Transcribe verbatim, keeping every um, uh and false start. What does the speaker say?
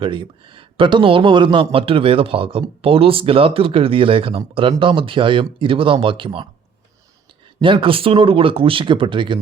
കഴിയും. പെട്ടെന്ന് ഓർമ്മ വരുന്ന മറ്റൊരു വേദഭാഗം പൗലോസ് ഗലാത്യർക്ക് എഴുതിയ ലേഖനം രണ്ടാം അധ്യായം ഇരുപതാം വാക്യമാണ്. ഞാൻ ക്രിസ്തുവിനോടുകൂടെ ക്രൂശിക്കപ്പെട്ടിരിക്കുന്നു.